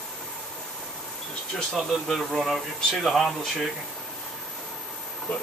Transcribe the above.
It's just that little bit of run out. You can see the handle shaking. But